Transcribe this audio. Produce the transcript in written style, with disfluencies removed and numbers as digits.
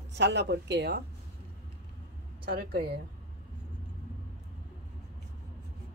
잘라 볼게요. 자를 거예요.